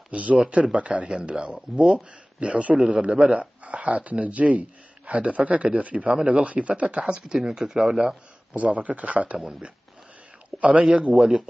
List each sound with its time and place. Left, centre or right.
0.1 s speech: right
7.4 s speech: centre
8.5 s speech: right
10.6 s speech: right
11.1 s speech: centre